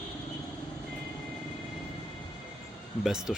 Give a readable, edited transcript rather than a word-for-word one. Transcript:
ব্যস্ত।